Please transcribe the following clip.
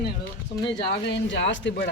ಹೇಳು, ಸುಮ್ಮನೆ ಜಾಗ ಏನು ಜಾಸ್ತಿ ಬೇಡ.